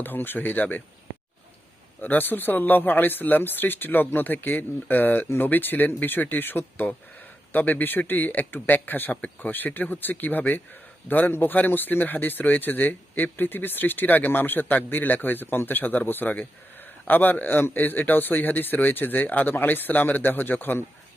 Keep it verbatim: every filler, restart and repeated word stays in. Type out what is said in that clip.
ধ্বংস হয়ে যাবে। রাসুল সাল্লাহ আলাইসাল্লাম সৃষ্টি লগ্ন থেকে নবী ছিলেন, বিষয়টি সত্য। তবে বিষয়টি একটু ব্যাখ্যা সাপেক্ষ। সেটি হচ্ছে কিভাবে, ধরেন বোখারি মুসলিমের হাদিস রয়েছে যে এই পৃথিবীর সৃষ্টির আগে মানুষের তাকদির লেখা হয়েছে পঞ্চাশ হাজার বছর আগে। আবার এটাও সহি হাদিস রয়েছে যে আদম আলাইসাল্লামের দেহ যখন